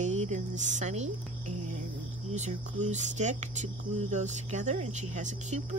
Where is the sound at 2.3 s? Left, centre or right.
Right.